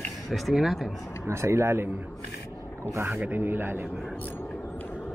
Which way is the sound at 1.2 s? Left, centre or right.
Right.